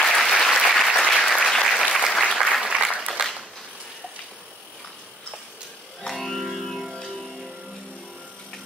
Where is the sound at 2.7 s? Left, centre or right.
Right.